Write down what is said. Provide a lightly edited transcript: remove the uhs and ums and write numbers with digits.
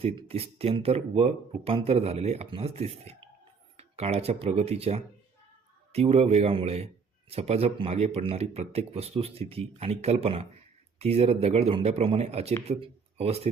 स्थित्यंतर व रूपांतर झालेले आपणास दिसते. काळाच्या प्रगतीच्या तीव्र वेगामुळे झपाझप मागे पडणारी प्रत्येक वस्तुस्थिती आणि कल्पना, ती जर दगडधोंड्याप्रमाणे अचेतन अवस्थेत.